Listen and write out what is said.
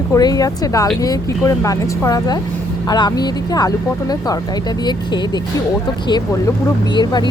করেই যাচ্ছে ডাল দিয়ে কী করে ম্যানেজ করা যায়। আর আমি এদিকে আলু পটলের তরকারিটা দিয়ে খেয়ে দেখি, ও তো খেয়ে বললো পুরো বিয়ের বাড়ির।